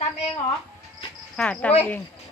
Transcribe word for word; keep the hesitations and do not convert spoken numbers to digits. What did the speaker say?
ตำเองเหรอ ค่ะตำเอง